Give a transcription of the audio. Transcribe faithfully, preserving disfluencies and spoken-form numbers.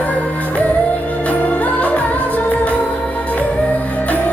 날 돌아와줘요.